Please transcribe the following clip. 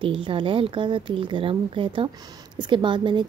तेल डाला है, हल्का सा तेल गर्म हो गया था। इसके बाद मैंने